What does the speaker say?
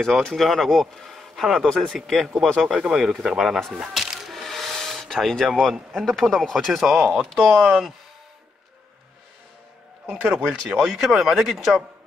그래서 충전하라고 하나 더 센스 있게 꼽아서 깔끔하게 이렇게 다 말아놨습니다. 자, 이제 한번 핸드폰도 한번 거쳐서 어떠한 형태로 보일지. 이렇게 만약에 진짜.